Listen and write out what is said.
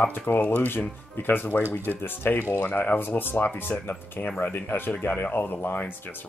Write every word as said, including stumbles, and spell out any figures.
Optical illusion because the way we did this table, and I, I was a little sloppy setting up the camera. I didn't. I should have got all the lines just